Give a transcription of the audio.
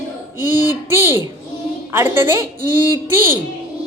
ET. அடுத்தது ET.